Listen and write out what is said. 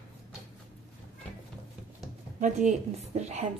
غادي نسرحها.